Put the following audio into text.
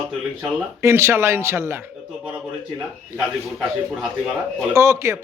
ইনশাল্লাহ। ইনশাল্লাহ ইনশাল্লাহ। তো বরাবরই চিনা, গাজীপুর, কাশীপুর, হাতিমারা। ওকে।